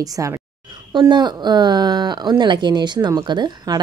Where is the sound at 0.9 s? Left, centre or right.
Right.